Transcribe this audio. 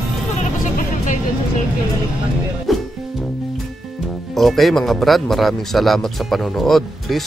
Wala na pasyal-pasyal tayo dyan sa Circle. Okay mga brad, maraming salamat sa panonood. Please.